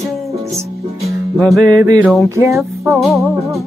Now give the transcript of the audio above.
My baby don't care for.